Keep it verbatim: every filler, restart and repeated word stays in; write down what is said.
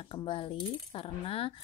Kembali karena.